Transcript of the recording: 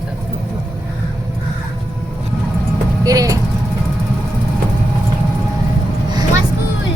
Kiri. Rumah school.